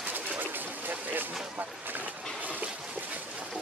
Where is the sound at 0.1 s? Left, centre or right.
Right.